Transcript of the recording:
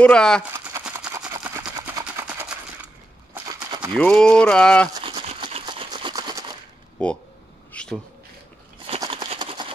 Юра! Юра! О, что?